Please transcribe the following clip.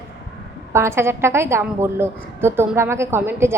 5000 টাকাই দাম বললো। তো তোমরা আমাকে কমেন্টে।